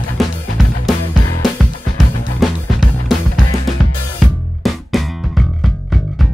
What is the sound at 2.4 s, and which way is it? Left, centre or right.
Music, centre.